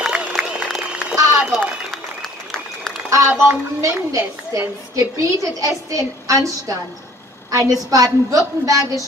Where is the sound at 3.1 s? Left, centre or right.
Right.